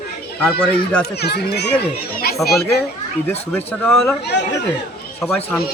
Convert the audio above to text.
তারপরে ঈদ আছে খুশি নিয়ে, ঠিক আছে? সকলকে ঈদের শুভেচ্ছা দেওয়া হলো, ঠিক আছে? সবাই শান্তি।